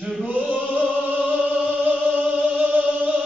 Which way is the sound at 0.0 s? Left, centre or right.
Centre.